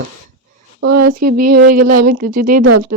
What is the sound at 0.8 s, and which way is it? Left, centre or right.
Speech, right.